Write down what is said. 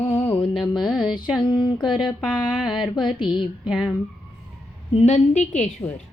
नमः शंकर पार्वतीभ्याम. नंदिकेश्वर.